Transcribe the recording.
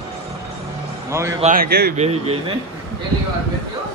Mummy પાસે કેવી બેહી ગઈ ને? પહેલી વાર બેઠી.